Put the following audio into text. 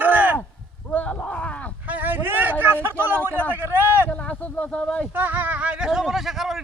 High high রে, গাছের তলে পড়ে থাকে রে। কেলা আসত লসা ভাই। হাই হাই হাই রে, সর্বনাশ কারবার।